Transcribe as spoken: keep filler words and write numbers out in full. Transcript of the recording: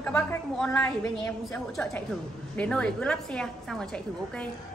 Các bác khách mua online thì bên nhà em cũng sẽ hỗ trợ chạy thử. Đến nơi thì cứ lắp xe xong rồi chạy thử ok.